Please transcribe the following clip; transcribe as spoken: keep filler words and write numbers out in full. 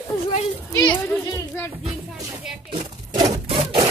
As red as Yeah, was it as red as the inside of my jacket?